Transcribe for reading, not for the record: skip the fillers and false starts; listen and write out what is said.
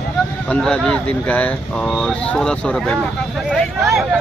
15-20 दिन का है और 1600 रुपये में।